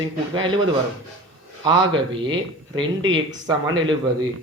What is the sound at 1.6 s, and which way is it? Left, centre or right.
Speech, centre.